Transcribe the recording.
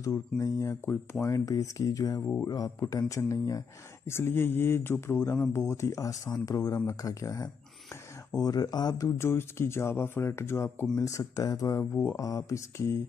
ज़रूरत नहीं है, कोई पॉइंट बेस की जो है वो आपको टेंशन नहीं है। इसलिए ये जो प्रोग्राम है बहुत ही आसान प्रोग्राम रखा गया है। और आप जो इसकी job offer letter जो आपको मिल सकता है वो आप इसकी।